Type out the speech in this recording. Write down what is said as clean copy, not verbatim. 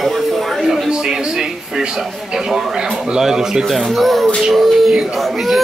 Come and see and see for yourself. If our emblem is not on Elijah, sit down. your new car or truck, you probably did.